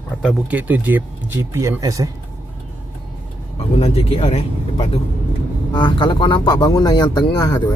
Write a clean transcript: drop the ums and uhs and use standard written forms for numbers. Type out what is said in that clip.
Atas bukit tu JPMS eh. Bangunan JKR depan tu. Kalau kau nampak bangunan yang tengah tu.